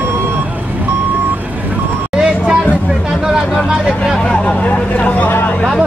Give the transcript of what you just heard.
Derecha, respetando las normas de tráfico. Vamos.